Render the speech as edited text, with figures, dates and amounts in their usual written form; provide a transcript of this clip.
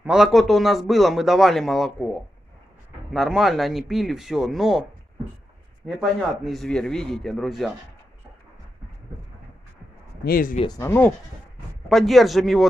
Молоко-то у нас было, мы давали молоко. Нормально, они пили все, но непонятный зверь, видите, друзья. Неизвестно. Ну, поддержим его.